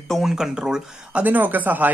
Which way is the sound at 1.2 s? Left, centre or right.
Right.